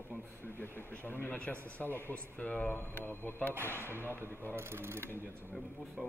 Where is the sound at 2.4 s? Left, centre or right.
Left.